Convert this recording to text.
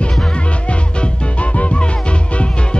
(no speech)